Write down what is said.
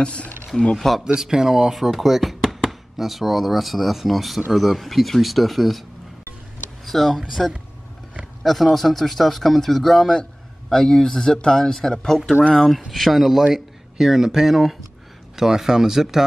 And we'll pop this panel off real quick. That's where all the rest of the ethanol or the P3 stuff is. So, like I said, ethanol sensor stuff's coming through the grommet. I used the zip tie and just kind of poked around, shine a light here in the panel until I found the zip tie.